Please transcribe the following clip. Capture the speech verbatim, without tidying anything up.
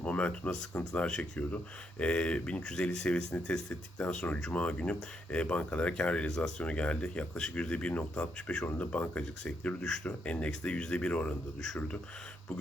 Momentumda sıkıntılar çekiyordu. E, bin üç yüz elli seviyesini test ettikten sonra Cuma günü e, bankalara kar realizasyonu geldi. Yaklaşık yüzde bir nokta altmış beş oranında bankacılık sektörü düştü. Endekste yüzde bir oranında düşürdü. Bugün